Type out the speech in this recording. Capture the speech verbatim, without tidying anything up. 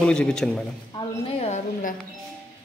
చూపించండి మేడం. వాళ్ళు ఉన్నాయి కదా రూమ్లో.